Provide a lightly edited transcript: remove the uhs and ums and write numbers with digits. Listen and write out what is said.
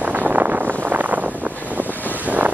(no speech)